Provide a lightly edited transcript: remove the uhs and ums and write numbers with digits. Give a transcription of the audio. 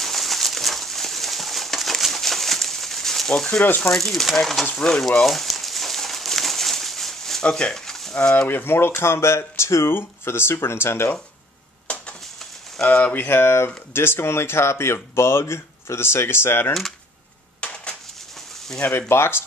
Well, kudos, Frankie. You packaged this really well. Okay, we have Mortal Kombat 2 for the Super Nintendo. We have disc-only copy of Bug for the Sega Saturn. We have a boxed